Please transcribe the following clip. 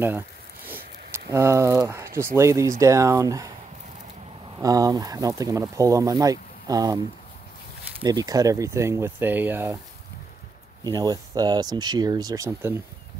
Just lay these down. I don't think I'm going to pull them. I might maybe cut everything with some shears or something.